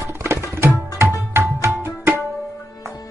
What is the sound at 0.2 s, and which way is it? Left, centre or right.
Tabla, right.